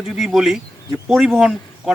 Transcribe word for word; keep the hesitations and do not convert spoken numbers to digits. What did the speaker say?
যদি বলি যে পরিবহন।